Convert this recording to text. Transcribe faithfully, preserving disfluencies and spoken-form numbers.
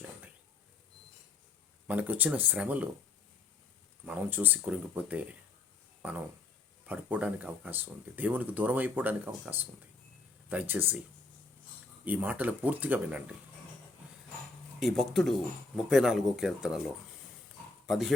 చేయండి. మనకు వచ్చిన శ్రమలు మనం చూసి కృంగిపోతే మనం పడిపోవడానికి అవకాశం ఉంది, దేవునికి దూరం అయిపోవడానికి అవకాశం ఉంది. దయచేసి ఈ మాటలు పూర్తిగా వినండి. ఈ భక్తుడు ముప్పై నాలుగో కీర్తనలో పదిహేడు.